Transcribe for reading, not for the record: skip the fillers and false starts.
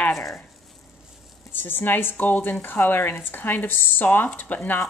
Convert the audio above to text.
It's this nice golden color, and it's kind of soft but not